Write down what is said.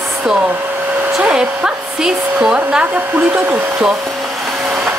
Cioè, è pazzesco, guardate, ha pulito tutto.